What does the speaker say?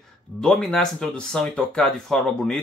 dominar essa introdução e tocar de forma bonita.